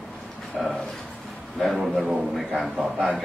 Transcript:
และรณรงค์ในการต่อต้าน